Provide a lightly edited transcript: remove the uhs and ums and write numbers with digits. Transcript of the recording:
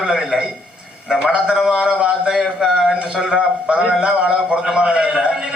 சொல்லவில்லை. இந்த மடத்தனமான வார்த்தை என்று சொல்ற பதம் எல்லாம் அவ்வளவு பொருத்தமானது இல்லை.